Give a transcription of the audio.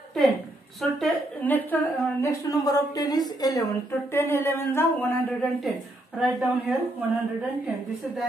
10. So next number of 10 is 11. So 10 11 are 110. Write down here 110. This is the